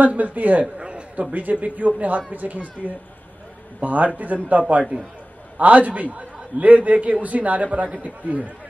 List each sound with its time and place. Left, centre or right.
0.0 s a man's voice: right
0.7 s a sound: right
1.3 s a man's voice: right